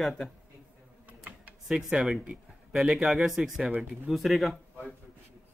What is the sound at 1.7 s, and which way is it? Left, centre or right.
A man's voice, centre.